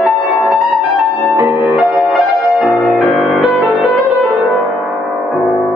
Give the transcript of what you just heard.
(no speech)